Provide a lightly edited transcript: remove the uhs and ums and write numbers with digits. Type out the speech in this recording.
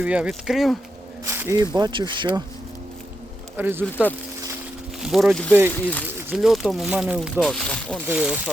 Я відкрив і бачу, що результат боротьби із зльотом у мене вдався. Он диви, оса.